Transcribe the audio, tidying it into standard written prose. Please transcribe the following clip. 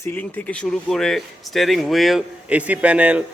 Ceiling থেকে শুরু করে steering wheel, AC panel.